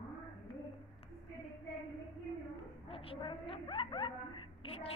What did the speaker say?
Evet. Pis bebekler yemek yemiyormuş. Doktora götürüyorlarmış.